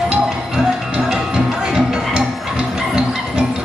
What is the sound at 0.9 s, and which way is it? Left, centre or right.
Music, centre.